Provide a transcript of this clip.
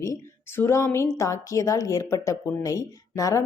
சுறாமீன் தாக்கியதால் ஏற்பட்ட புண்ணை.